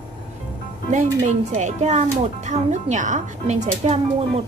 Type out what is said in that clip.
Đây mình sẽ cho một thau nước nhỏ, mình sẽ cho mua một.